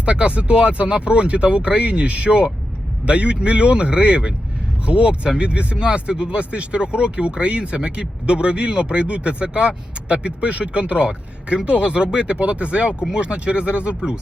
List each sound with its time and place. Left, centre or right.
0.0 s speech: right